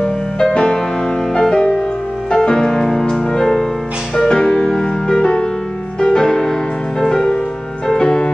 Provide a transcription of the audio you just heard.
(no speech)